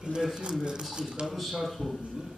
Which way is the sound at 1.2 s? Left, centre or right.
Centre.